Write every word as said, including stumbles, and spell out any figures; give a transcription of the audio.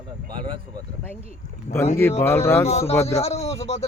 Balaraj Subhadra. Bangi Balaraj Subhadra. Subhadra.